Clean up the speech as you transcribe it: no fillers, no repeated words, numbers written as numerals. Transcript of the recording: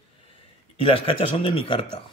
Y las cachas son de micarta.